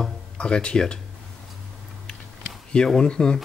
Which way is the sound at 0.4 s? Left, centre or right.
Centre.